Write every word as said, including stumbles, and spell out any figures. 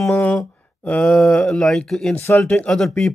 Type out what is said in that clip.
uh, uh, like insulting other people.